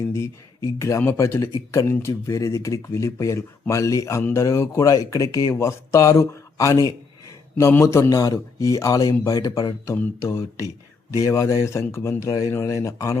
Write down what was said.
ఈ గ్రామ ప్రజలు ఇక్కడి నుంచి వేరే దగ్గరికి వెళ్ళిపోయారు. మళ్ళీ అందరూ కూడా ఇక్కడికే వస్తారు అని నమ్ముతున్నారు. ఈ ఆలయం బయటపడటంతో దేవాదాయ శాఖ మంత్రి.